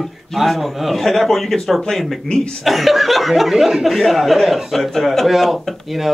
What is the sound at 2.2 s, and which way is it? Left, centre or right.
Speech, centre.